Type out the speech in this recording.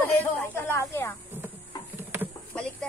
Ito lagi ah. Balik.